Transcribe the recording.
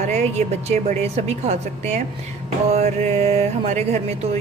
है। ये बच्चे बड़े सभी खा सकते हैं और हमारे घर में तो।